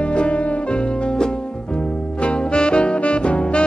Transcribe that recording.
(no speech)